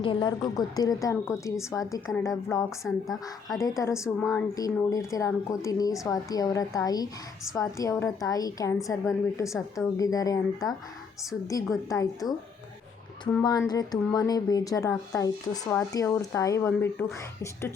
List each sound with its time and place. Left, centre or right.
0.0 s speech: left
2.6 s speech: centre
3.6 s speech: centre
13.4 s speech: centre